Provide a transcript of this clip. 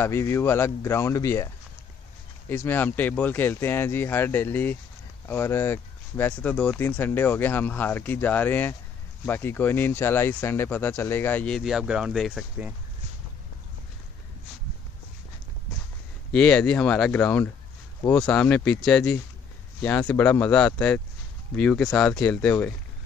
अभी व्यू वाला ग्राउंड भी है, इसमें हम टेप बॉल खेलते हैं जी हर डेली। और वैसे तो 2-3 संडे हो गए हम हार की जा रहे हैं, बाकी कोई नहीं, इंशाल्लाह इस संडे पता चलेगा। ये जी आप ग्राउंड देख सकते हैं, ये है जी हमारा ग्राउंड, वो सामने पिच है जी। यहाँ से बड़ा मज़ा आता है व्यू के साथ खेलते हुए।